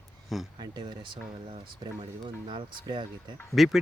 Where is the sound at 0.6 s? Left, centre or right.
Right.